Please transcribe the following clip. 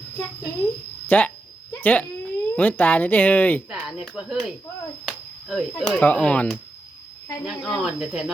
จ๊ะอี จ๊ะ เจ๊ะ มือตานี่เด้เฮ้ย ตาเนี่ยก็เฮ้ย เอ้ย เอ้ย คออ่อน ยังอ่อนแต่แท้เน